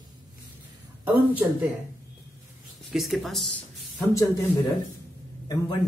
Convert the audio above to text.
अब हम चलते हैं किसके पास, हम चलते हैं मिरर M1।